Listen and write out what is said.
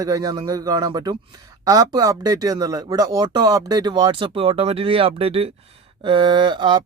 കഴിഞ്ഞാൽ നിങ്ങൾക്ക് കാണാൻ പറ്റും ആപ്പ് അപ്ഡേറ്റ് എന്നുള്ളത്. ഇവിടെ auto update WhatsApp, automatically update app.